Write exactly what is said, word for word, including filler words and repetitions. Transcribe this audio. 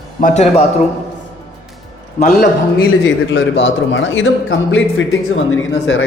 മറ്റൊരു ബാത്റൂം നല്ല ഭംഗിയിൽ ചെയ്തിട്ടുള്ള ഒരു ബാത്റൂമാണ്. ഇതും കംപ്ലീറ്റ് ഫിറ്റിങ്സ് വന്നിരിക്കുന്ന സെറ.